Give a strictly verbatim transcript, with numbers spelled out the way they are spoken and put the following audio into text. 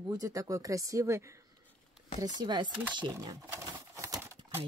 Будет такое красивое, красивое освещение.